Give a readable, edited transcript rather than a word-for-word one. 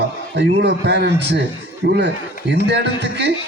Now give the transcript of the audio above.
இவ்வளோ பேரண்ட்ஸு, இவ்வளோ இந்த இடத்துக்கு.